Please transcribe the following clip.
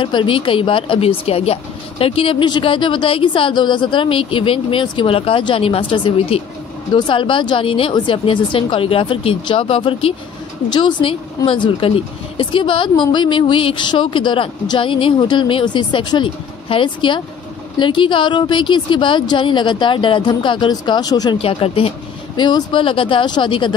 पर भी कई बार अब्यूज किया गया। लड़की ने अपनी शिकायत में बताया कि साल 2017 में एक इवेंट में उसकी मुलाकात जानी मास्टर से हुई थी। 2 साल बाद जानी ने उसे अपने असिस्टेंट कोरियोग्राफर की जॉब ऑफर की, जो उसने मंजूर कर ली। इसके बाद मुंबई में हुई एक शो के दौरान जानी ने होटल में उसे सेक्सुअली हैरेस किया। लड़की का आरोप है कि इसके बाद जानी लगातार डरा धमका कर उसका शोषण किया करते हैं। वे उस पर लगातार शादी का।